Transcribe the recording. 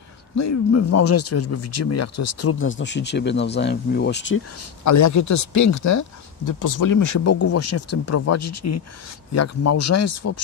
No i my w małżeństwie choćby widzimy, jak to jest trudne znosić siebie nawzajem w miłości, ale jakie to jest piękne, gdy pozwolimy się Bogu właśnie w tym prowadzić i jak małżeństwo.